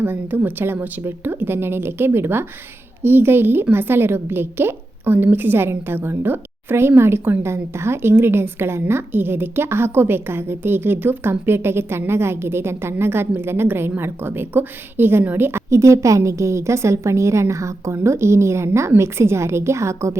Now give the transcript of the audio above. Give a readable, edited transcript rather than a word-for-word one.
ಒಂದು ಮುಚ್ಚಳ ಮುಚ್ಚಿಬಿಟ್ಟು ಇದನ್ನು ನೆನೆಯಲಿಕ್ಕೆ ಬಿಡುವ. ಈಗ ಇಲ್ಲಿ ಮಸಾಲೆ ರುಬ್ಬಲಿಕ್ಕೆ ಒಂದು ಮಿಕ್ಸಿ ಜಾರನ್ನು ತಗೊಂಡು ಫ್ರೈ ಮಾಡಿಕೊಂಡಂತಹ ಇಂಗ್ರೀಡಿಯೆಂಟ್ಸ್ಗಳನ್ನು ಈಗ ಇದಕ್ಕೆ ಹಾಕೋಬೇಕಾಗುತ್ತೆ. ಈಗ ಇದು ಕಂಪ್ಲೀಟಾಗಿ ತಣ್ಣಗಾಗಿದೆ. ಇದನ್ನು ತಣ್ಣಗಾದ್ಮೇಲೆ ಇದನ್ನು ಗ್ರೈಂಡ್ ಮಾಡ್ಕೋಬೇಕು. ಈಗ ನೋಡಿ, ಇದೇ ಪ್ಯಾನಿಗೆ ಈಗ ಸ್ವಲ್ಪ ನೀರನ್ನು ಹಾಕ್ಕೊಂಡು ಈ ನೀರನ್ನು ಮಿಕ್ಸಿ ಜಾರಿಗೆ ಹಾಕೋಬೇಕು.